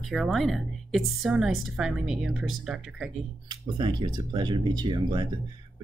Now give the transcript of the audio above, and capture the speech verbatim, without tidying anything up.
Carolina. It's so nice to finally meet you in person, Doctor Craigie. Well, thank you. It's a pleasure to meet you. I'm glad that we